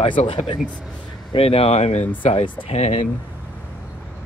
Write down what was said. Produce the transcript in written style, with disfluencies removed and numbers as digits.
Size 11s. Right now I'm in size 10.